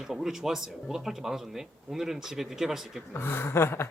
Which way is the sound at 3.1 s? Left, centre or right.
Left.